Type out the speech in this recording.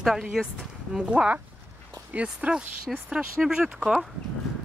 W dali jest mgła. Jest strasznie, strasznie brzydko.